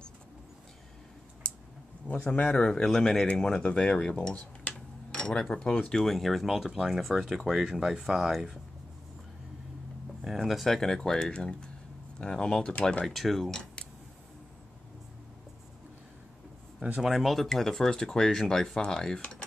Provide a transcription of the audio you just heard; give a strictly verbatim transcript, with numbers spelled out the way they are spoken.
Well, it's a matter of eliminating one of the variables. So what I propose doing here is multiplying the first equation by five. And the second equation, uh, I'll multiply by two. And so when I multiply the first equation by five,